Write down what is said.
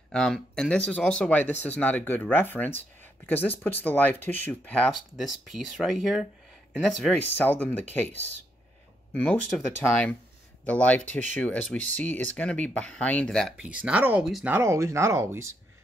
And this is also why this is not a good reference, because this puts the live tissue past this piece right here, and that's very seldom the case. Most of the time, the live tissue, as we see, is going to be behind that piece. Not always, not always, not always.